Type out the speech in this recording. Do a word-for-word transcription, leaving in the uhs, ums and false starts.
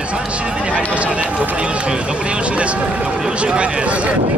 さん周目に入りましたので、残りよん周、残りよん周です。残りよん周回です。